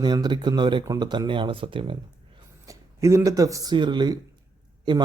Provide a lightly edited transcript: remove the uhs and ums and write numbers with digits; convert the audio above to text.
നിയന്ത്രിക്കുന്നവരെ കൊണ്ട് തന്നെയാണ് സത്യമെന്ന്. ഇതിന്റെ തഫ്സീറിൽ.